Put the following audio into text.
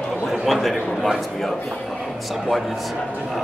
The one that it reminds me of somewhat is